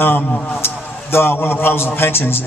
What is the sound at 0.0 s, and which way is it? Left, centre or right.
A man's voice, left.